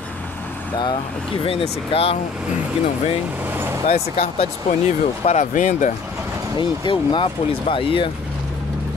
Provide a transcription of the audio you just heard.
Tá? O que vem nesse carro, o que não vem. Tá? Esse carro está disponível para venda em Eunápolis, Bahia.